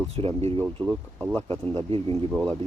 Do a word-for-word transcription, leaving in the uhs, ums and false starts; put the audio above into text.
Süren bir yolculuk Allah katında bir gün gibi olabilir.